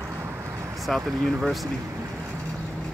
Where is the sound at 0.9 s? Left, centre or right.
Centre.